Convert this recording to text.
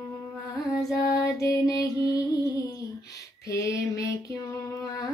आज़ाद नहीं, फिर मैं क्यों।